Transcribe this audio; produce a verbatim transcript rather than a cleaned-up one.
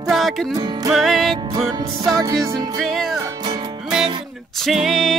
Rocking the mic, putting suckers in fear, making the change.